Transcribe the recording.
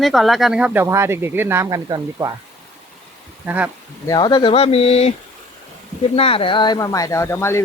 นี้ก่อนแล้วกันครับ เดี๋ยวพาเด็กๆเล่นน้ำกันก่อนดีกว่า นะครับ เดี๋ยวถ้าเกิดว่ามี คลิปหน้าเดี๋ยวอะไรมาใหม่เดี๋ยวมารี